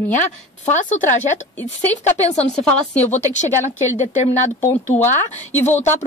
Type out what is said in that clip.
Faça o trajeto sem ficar pensando, você fala assim, eu vou ter que chegar naquele determinado ponto A e voltar para